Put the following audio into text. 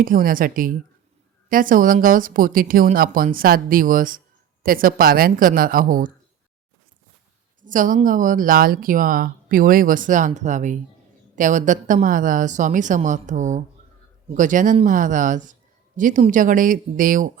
ठेवण्यासाठी त्या चौरंगावरच पोथी ठेवून आपण 7 दिवस त्याचं पारायण करणार आहोत. चौरंगावर लाल किंवा पिवळे वस्त्र अंथरावे. त्यावर दत्त महाराज, स्वामी समर्थ, गजानन महाराज, जे तुमच्याकडे देव.